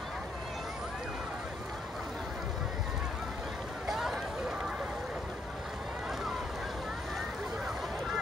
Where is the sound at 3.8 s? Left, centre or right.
Centre.